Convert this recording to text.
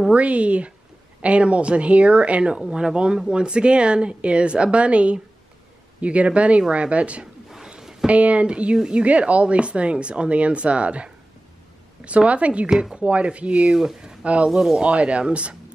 Three animals in here, and one of them, once again, is a bunny. You get a bunny rabbit, and you get all these things on the inside. So I think you get quite a few little items.